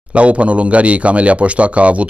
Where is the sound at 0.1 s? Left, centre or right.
Right.